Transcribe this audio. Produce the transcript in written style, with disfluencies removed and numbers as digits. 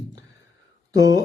তো।